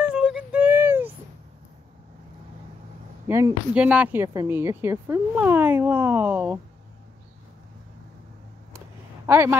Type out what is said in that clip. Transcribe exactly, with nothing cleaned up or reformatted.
Look at this. You're, you're not here for me. You're here for Milo. All right, Milo.